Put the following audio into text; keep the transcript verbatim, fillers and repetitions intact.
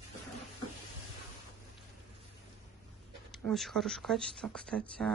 Очень хорошее качество, кстати.